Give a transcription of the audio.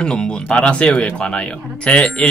논문 바라세오에 관하여. 제1.